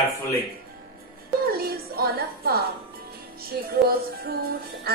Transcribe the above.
Carefully. Lives on a farm. She grows fruits.